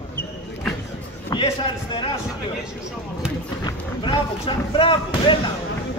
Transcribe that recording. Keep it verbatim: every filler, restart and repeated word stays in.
Πιέσε αριστερά σου λέω. Μπράβο, ξα... Μπράβο, έλα.